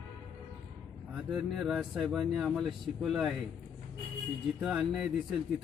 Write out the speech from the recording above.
आदरणीय राजसाहेबांनी आम्हाला शिकवलं आहे की जिथं अन्याय दिसेल तिथं.